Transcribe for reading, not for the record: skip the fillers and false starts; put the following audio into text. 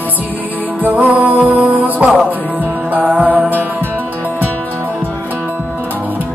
As he goes walking by.